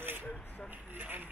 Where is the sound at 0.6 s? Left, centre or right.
Right.